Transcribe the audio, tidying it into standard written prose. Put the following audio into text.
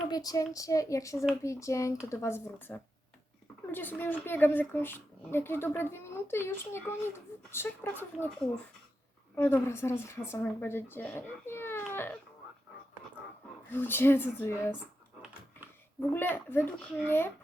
Robię cięcie, jak się zrobi dzień, to do Was wrócę. Ludzie, sobie już biegam z jakieś dobre 2 minuty i już mnie goni trzech pracowników. Ale dobra, zaraz wracam, jak będzie dzień. Nie. Ludzie, co to jest? W ogóle według mnie.